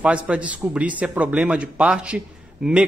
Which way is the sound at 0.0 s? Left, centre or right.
Centre.